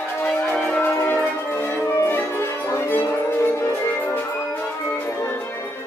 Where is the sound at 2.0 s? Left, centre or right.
Left.